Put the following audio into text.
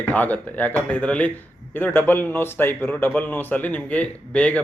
ಆಗುತ್ತೆ. ಯಾಕಂದರೆ ಇದರಲ್ಲಿ ಇದು double nose type ಇರೋ, ಡಬಲ್ ನೋಸಲ್ಲಿ ನಿಮಗೆ ಬೇಗ.